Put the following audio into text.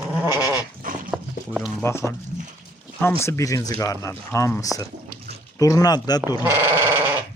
Buyurun baxın. Hamısı birinci qarnadır, hamısı. Durnadır da durna.